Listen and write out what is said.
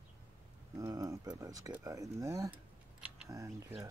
But let's get that in there and just